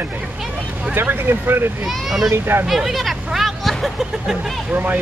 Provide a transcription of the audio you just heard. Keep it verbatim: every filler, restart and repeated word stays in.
It's everything in front of you, underneath that hood. Hey, we got a problem. Where am I?